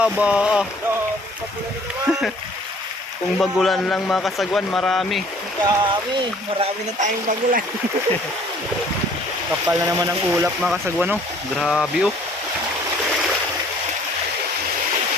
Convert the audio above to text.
Aba. Kung bagulan lang mga kasagwan, marami. Dami. Marami na tayong bagulan. Kapal na naman ang ulap mga kasagwan, oh. Grabe oh.